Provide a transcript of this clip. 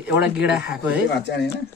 एउटा गेडा खाएको है।